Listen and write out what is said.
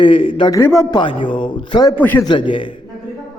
Nagrywam panią, całe posiedzenie. Nagrywa.